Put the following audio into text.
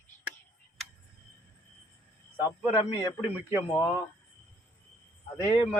சப்பு ரம்மி எப்படி முக்கியமோ அதே மாதிரி.